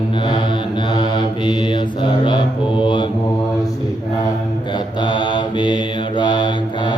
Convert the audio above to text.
nānābhī sarabū mūsikā. Katā me rakkhā,